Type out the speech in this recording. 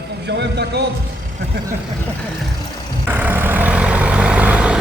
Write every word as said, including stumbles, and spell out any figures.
Wziąłem tak od.